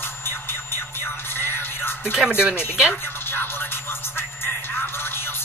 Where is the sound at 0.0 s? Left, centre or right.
Left.